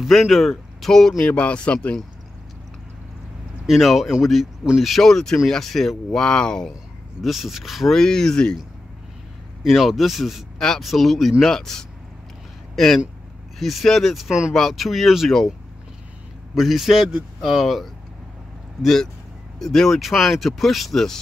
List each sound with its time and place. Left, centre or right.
0.0 s speech: centre
1.2 s speech: centre
3.6 s speech: centre
7.2 s speech: centre
9.6 s speech: centre
16.5 s speech: centre